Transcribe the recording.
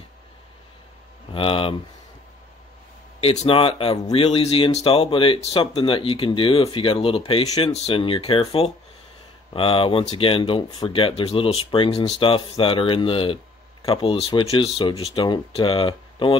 It's not a real easy install, but it's something that you can do if you got a little patience and you're careful. Once again, don't forget there's little springs and stuff that are in the couple of the switches, so just don't let